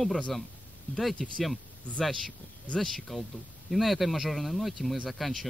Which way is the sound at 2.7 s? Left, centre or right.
Centre.